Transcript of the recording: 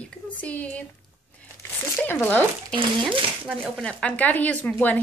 You can see this is the envelope, and let me open up. I've got to use one